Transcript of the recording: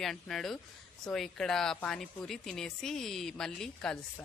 అంటున్నాడు. సో ఇక్కడ పానీపూరి తినేసి మళ్ళీ కలుస్తాను.